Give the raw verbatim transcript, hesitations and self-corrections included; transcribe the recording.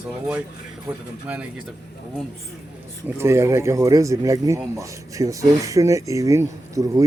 Головою, приходьте до мене, якийсь так кавун. Оце я ж як я говорив, земляк мій Бомба. з Херсонщини, і він торгує.